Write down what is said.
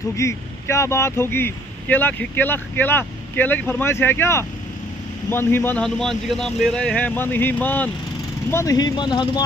होगी, क्या बात होगी। केला केला केला केले की फरमाइश है क्या? मन ही मन हनुमान जी का नाम ले रहे हैं, मन ही मन, मन ही मन हनुमान।